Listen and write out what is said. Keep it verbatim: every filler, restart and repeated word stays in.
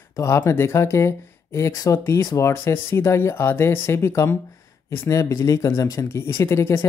तो आपने देखा कि एक सौ तीस वाट से सीधा ये आधे से भी कम इसने बिजली कंजम्पशन की। इसी तरीके से।